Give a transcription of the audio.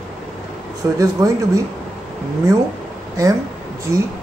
So it is going to be mu mg.